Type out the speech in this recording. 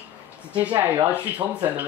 接下来有要去冲绳的。